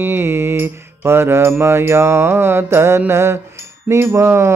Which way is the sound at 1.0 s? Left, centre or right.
Right.